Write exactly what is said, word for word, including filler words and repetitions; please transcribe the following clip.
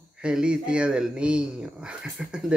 Feliz Día del Niño.